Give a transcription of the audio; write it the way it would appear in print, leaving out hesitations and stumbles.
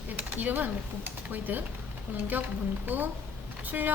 이름은 뭐 void 공격 문구 출력.